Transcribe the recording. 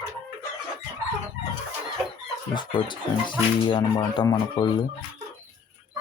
చూసుకోవచ్చు ఫ్రెండ్స్, ఇవి అనమాట మన కోళ్ళు.